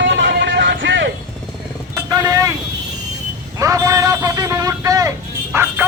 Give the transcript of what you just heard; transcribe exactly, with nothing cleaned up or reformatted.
মা বোনেরা আছে, নেই। মা বোনেরা প্রতি মুহূর্তে।